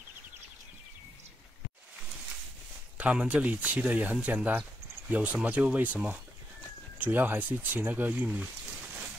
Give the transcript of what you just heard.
他们这里吃的也很简单，有什么就喂什么，主要还是吃那个玉米。